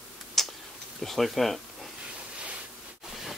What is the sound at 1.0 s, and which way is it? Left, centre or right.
Speech, centre.